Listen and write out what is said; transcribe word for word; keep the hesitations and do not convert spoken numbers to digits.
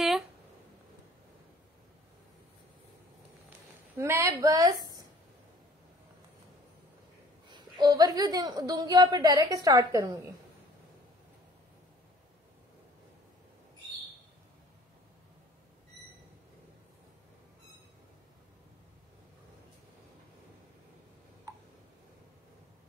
मैं बस ओवरव्यू दूंगी और फिर डायरेक्ट स्टार्ट करूंगी।